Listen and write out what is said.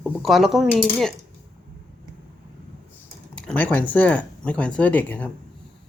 อุปกรณ์เราก็มีเนี่ย ไม้แขวนเสื้อ ไม้แขวนเสื้อเด็กนะครับ